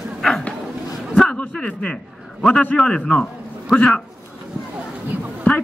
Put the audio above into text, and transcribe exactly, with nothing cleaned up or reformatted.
さあ、そしてですね、私はですね、こちら。